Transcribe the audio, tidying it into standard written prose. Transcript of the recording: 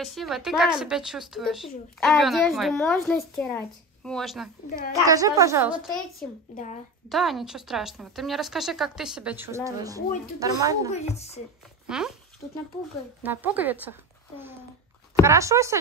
Красиво. Ты как себя чувствуешь? А одежду можно стирать? Можно. Да. Скажи, пожалуйста. Вот этим? Да. Да, ничего страшного. Ты мне расскажи, как ты себя чувствуешь. Нормально. Ой, тут нормально? На пуговицы. М? Тут на пуговицы. На пуговицах? Да. Хорошо себя